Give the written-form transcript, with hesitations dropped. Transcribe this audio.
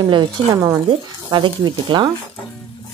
வச்சு நம்ம வந்து வதக்கி விட்டுக்கலாம்.